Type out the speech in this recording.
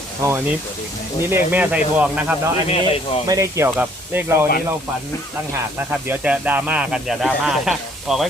อ๋ออันนี้ นี่เลขแม่ไทรทองนะครับเนาะอันนี้ไม่ได้เกี่ยวกับเลขเราอันนี้เราฝันต่างหากนะครับ เดี๋ยวจะดราม่ากันอย่าดราม่า ออกไว้